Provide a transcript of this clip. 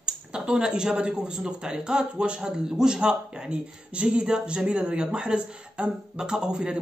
تعطونا إجابتكم في صندوق التعليقات، واش هذه الوجهة يعني جيدة جميلة لرياض محرز أم بقائه في نادي.